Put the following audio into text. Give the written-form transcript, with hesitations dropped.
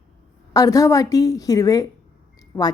अर्धा वाटी हिरवे.